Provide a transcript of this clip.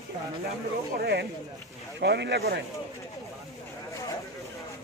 নাহলে আপনারাও করেন, সবাই মিলে করেন।